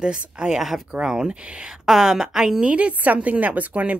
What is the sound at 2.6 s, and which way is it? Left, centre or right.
Speech, right.